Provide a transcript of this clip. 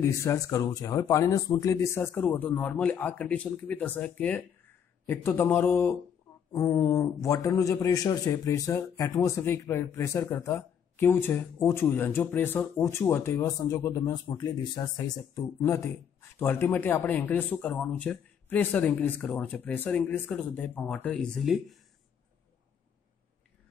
Discharge કરવું છે. હવે પાણીને સ્મૂથલી ડિસ્ચાર્જ કરવું હોય તો નોર્મલી આ કન્ડિશન કેવી થશે કે એક તો તમારો વોટરનું જે પ્રેશર છે, pressure atmospheric pressure કરતાં કેવું છે? ઓછું છે. જો પ્રેશર ઓછું હોય તો એવા સંજોગો દરમિયાન સ્મૂથલી ડિસ્ચાર્જ થઈ શકતું નથી. તો અલ્ટિમેટલી આપણે ઇન્ક્રીઝ શું કરવાનું છે? પ્રેશર ઇન્ક્રીઝ કરવાનું છે. પ્રેશર ઇન્ક્રીઝ કરશો તો વોટર ઇઝીલી.